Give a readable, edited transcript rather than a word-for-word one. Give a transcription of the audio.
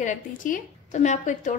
रख दीजिए। तो मैं आपको एक तोड़